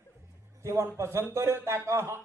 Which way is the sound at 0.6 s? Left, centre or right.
Right.